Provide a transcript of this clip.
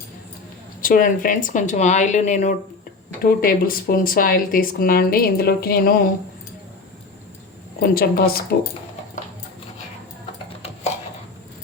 చూడండి ఫ్రెండ్స్, కొంచెం ఆయిల్ నేను 2 టేబుల్ స్పూన్స్ ఆయిల్ తీసుకున్నాను అండి. ఇందులోకి నేను కొంచెం పసుపు.